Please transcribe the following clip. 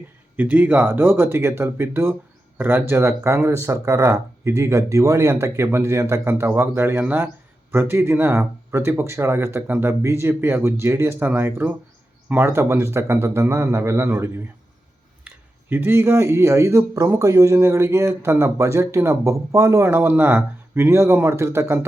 ಇದೀಗ ಅಧೋಗತಿಗೆ ತಲುಪಿದ್ದು, ರಾಜ್ಯದ ಕಾಂಗ್ರೆಸ್ ಸರ್ಕಾರ ಇದೀಗ ದಿವಾಳಿ ಹಂತಕ್ಕೆ ಬಂದಿದೆ ಅಂತಕ್ಕಂಥ ವಾಗ್ದಾಳಿಯನ್ನು ಪ್ರತಿದಿನ ಪ್ರತಿಪಕ್ಷಗಳಾಗಿರ್ತಕ್ಕಂಥ ಬಿಜೆಪಿ ಹಾಗೂ ಜೆಡಿಎಸ್ನ ನಾಯಕರು ಮಾಡ್ತಾ ಬಂದಿರತಕ್ಕಂಥದ್ದನ್ನು ನಾವೆಲ್ಲ ನೋಡಿದ್ದೀವಿ. ಇದೀಗ ಈ ಐದು ಪ್ರಮುಖ ಯೋಜನೆಗಳಿಗೆ ತನ್ನ ಬಜೆಟ್ಟಿನ ಬಹುಪಾಲು ಹಣವನ್ನು ವಿನಿಯೋಗ ಮಾಡ್ತಿರ್ತಕ್ಕಂಥ.